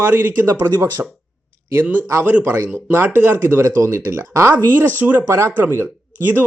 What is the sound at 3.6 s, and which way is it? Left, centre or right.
Speech, right.